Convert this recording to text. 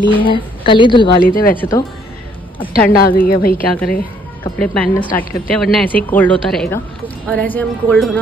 लिए हैं, कल ही धुलवा लिए थे वैसे तो, अब ठंड आ गई है भाई, क्या करें, कपड़े पहनना स्टार्ट करते हैं, वरना ऐसे ही कोल्ड होता रहेगा। और ऐसे हम कोल्ड होना।